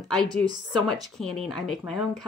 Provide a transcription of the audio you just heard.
I do so much canning. I make my own